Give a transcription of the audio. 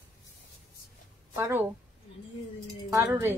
পারো পারো রে।